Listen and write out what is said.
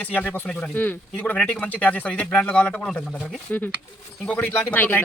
ఇవాళ రేపు వస్తున్నాయి చూడండి. ఇది కూడా వెరైటీకి మంచి తయారు చేస్తారు. ఇదే బ్రాండ్ లో కావాలంటే కూడా ఉంటుంది మన దగ్గరికి. ఇంకొకటి ఇట్లాంటి మొత్తం.